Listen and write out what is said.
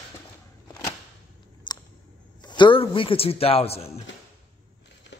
Third week of 2000.